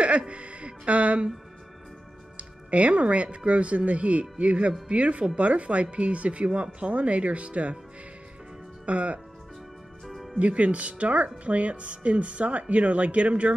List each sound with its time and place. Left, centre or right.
0.3 s music: right
2.3 s speech: right
8.8 s speech: right
10.0 s music: centre
10.4 s speech: right